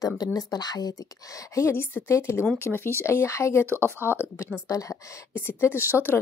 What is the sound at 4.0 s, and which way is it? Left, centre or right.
Speech, right.